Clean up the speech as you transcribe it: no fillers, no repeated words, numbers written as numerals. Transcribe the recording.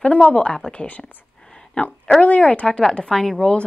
For the mobile applications. Now, earlier I talked about defining roles.